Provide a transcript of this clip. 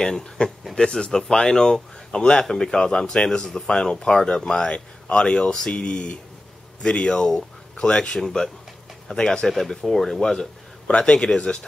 And this is the final, I'm laughing because I'm saying this is the final part of my audio CD video collection, but I think I said that before and it wasn't. But I think it is this time.